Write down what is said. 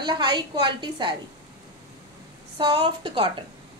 நல்ல high quality saree, soft cotton.